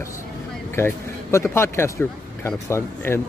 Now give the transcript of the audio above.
Okay, but the podcasts are kind of fun, and